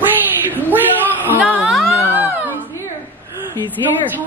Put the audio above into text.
No! Oh, no. He's here. He's here.